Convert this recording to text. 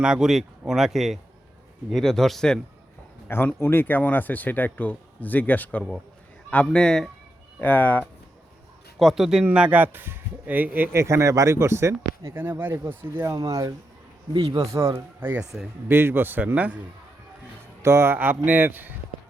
নাগরিক ওনাকে ঘিরে ধরছেন। এখন উনি কেমন আছে সেটা একটু জিজ্ঞেস করব। আপনি কতদিন নাগাদ এখানে বাড়ি করছেন? এখানে বাড়ি করছি যে আমার 20 বছর হয়ে গেছে। 20 বছর না? তো আপনার